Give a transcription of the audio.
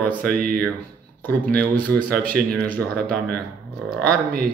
И крупные узлы сообщения между городами армии.